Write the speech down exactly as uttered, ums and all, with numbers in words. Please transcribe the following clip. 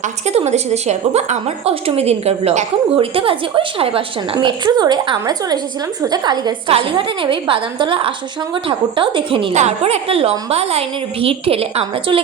আজকে তোমাদের সাথে শেয়ার করবো আমার অষ্টমী দিনকার ব্লগ। এখন ঘড়িতে বাজে ওই সাড়ে পাঁচটা না। মেট্রো ধরে আমরা চলে এসেছিলাম সোজা কালীঘাট। কালীঘাটে নেমেই বাদামতলা আশাসংঘ ঠাকুরটাও দেখে নিলাম। তারপর একটা লম্বা লাইনের ভিড় ঠেলে আমরা চলে।